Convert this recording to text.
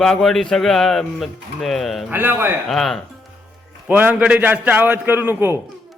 बागवाडी सगळं. हा, पोरांकडे जास्त आवाज करू नको.